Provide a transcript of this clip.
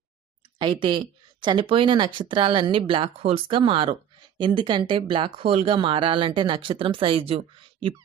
అయితే చనిపోయిన నక్షత్రాలన్నీ బ్లాక్ హోల్స్గా మారవు. ఎందుకంటే బ్లాక్ హోల్గా మారాలంటే నక్షత్రం సైజు.